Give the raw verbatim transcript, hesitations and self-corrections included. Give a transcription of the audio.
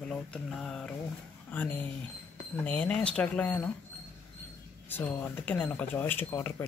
అవుతున్నారు అని నేనే స్ట్రగుల్ అయ్యాను. సో అందుకే నేను ఒక జాయ్స్టిక్ ఆర్డర్.